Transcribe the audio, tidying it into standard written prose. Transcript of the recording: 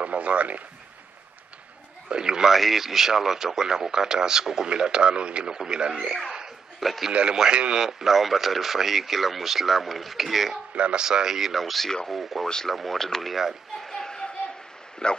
Ramadhani. Ijumaa hii inshallah tutakwenda kukata siku 15, wengine 14. Lakini alimuhimu, naomba taarifa hii kila Muislamu imfikie, na nasaha hii na usia huu kwa Waislamu wote duniani. Na